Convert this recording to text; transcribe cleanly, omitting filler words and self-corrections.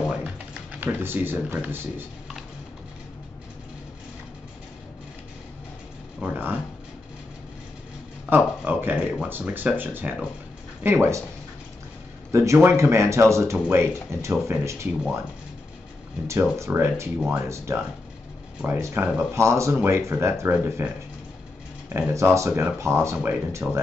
Join, parentheses and parentheses. Or not. Oh, okay, it wants some exceptions handled. Anyways, the join command tells it to wait until finish T1, until thread T1 is done. Right, it's kind of a pause and wait for that thread to finish. And it's also going to pause and wait until that